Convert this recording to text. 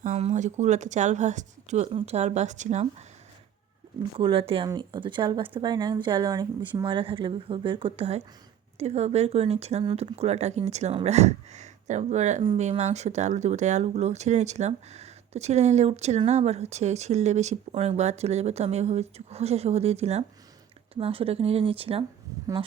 হচ্ছে কুলাতে চাল বাছছিলাম। কুলাতে আমি অত চাল বাছতে পারি না, কিন্তু চালে অনেক বেশি ময়লা থাকলে বের করতে হয়। তো এভাবে বের করে নিচ্ছিলাম। নতুন কুলাটা কিনেছিলাম আমরা। তারপরে মাংসতে আলু দেবো, তাই আলুগুলো ছিলে নিচ্ছিলাম। তো ছিলে নিলে উঠছিল না, আবার হচ্ছে ছিললে বেশি অনেক বাদ চলে যাবে, তো আমি এভাবে খোসা সহ দিয়ে দিলাম। তো মাংসটাকে নেড়ে নিচ্ছিলাম। মাংস।